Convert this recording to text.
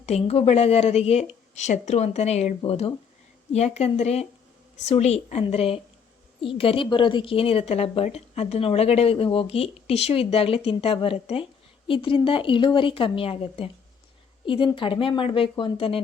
ತೆಂಗು ಬೆಳೆಗಾರರಿಗೆ ಶತ್ರು ಅಂತಲೇ ಹೇಳ್ಬೋದು. ಯಾಕಂದರೆ ಸುಳಿ ಅಂದರೆ ಈ ಗರಿ ಬರೋದಕ್ಕೆ ಏನಿರುತ್ತಲ್ಲ ಬಡ್, ಅದನ್ನು ಒಳಗಡೆ ಹೋಗಿ ಟಿಶ್ಯೂ ಇದ್ದಾಗಲೇ ತಿಂತಾ ಬರುತ್ತೆ. ಇದರಿಂದ ಇಳುವರಿ ಕಮ್ಮಿ ಆಗುತ್ತೆ. ಇದನ್ನು ಕಡಿಮೆ ಮಾಡಬೇಕು ಅಂತಲೇ.